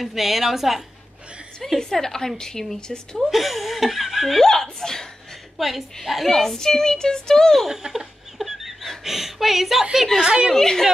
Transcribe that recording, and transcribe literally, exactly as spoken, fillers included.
With me, and I was like, It's when he said I'm two meters tall. What? Wait, is that long? Who's two meters tall? Wait, is that big or small? I have